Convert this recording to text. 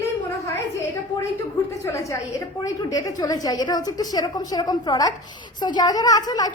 মনে হয় যে এটা পরে একটু ঘুরতে চলে যাই, এটা পরে একটু ডেটে চলে যাই। এটা হচ্ছে একটু সেরকম সেরকম প্রোডাক্ট। সো যারা যারা আছে লাইভ।